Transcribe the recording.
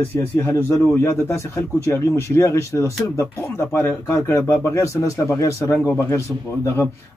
سیاسي هلو ځلو یا د داسې خلکو چې هغې مشري اخیستې ده، صرف د قوم دپاره کار کړی، بغیر څه نسله، بغیر څه رنګ او بغیر څه دغه.